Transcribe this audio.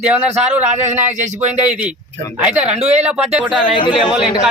Devender sir Rajesh Naik చేసిపోయిందే ఇది. అయితే 2018 రైతులు ఎవరు ఇంటికాడ.